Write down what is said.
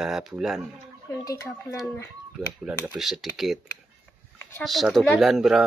Bulan. 3 bulan lah. 2 bulan lebih sedikit. Satu bulan. Bulan.